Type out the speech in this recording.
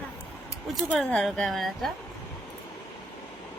উঁচু করে ধরো ক্যামেরাটা।